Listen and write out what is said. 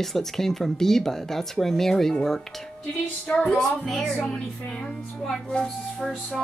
Bracelets came from Biba. That's where Mary worked. Did he start off with so many fans? Like, what was his first song?